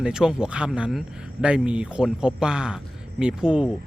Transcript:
ในช่วงหัวค่ำนั้น ได้มีคนพบว่ามีผู้